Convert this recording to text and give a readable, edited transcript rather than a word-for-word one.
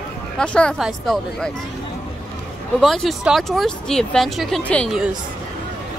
Not sure if I spelled it right. We're going to Star Tours, The Adventure Continues.